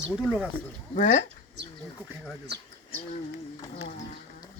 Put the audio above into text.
못 올라갔어. 왜? 울컥해가지고.